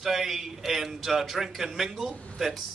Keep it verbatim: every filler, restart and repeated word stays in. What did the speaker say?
Stay and uh, drink and mingle. That's.